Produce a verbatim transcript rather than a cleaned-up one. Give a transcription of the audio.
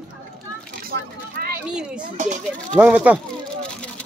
Lang beta.